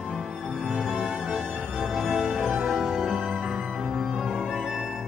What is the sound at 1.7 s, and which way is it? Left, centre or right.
Music, centre.